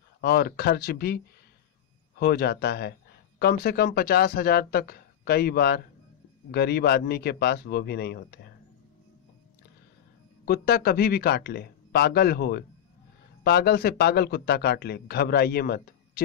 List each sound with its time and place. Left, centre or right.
0.2 s a man's voice: left
10.4 s a man's voice: left